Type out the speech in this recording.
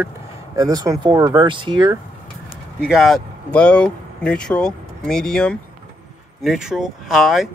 And this one for reverse here. You got low, neutral, medium, neutral, high.